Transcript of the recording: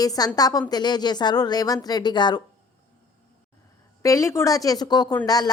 సంతాపం తెలియజేశారు రేవంత్ రెడ్డి గారు. పెళ్లి కూడా చేసుకోకుండా.